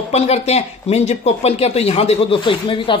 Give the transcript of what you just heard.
Open करते हैं, main zip को ओपन किया तो यहाँ देखो दोस्तों इसमें भी काफी।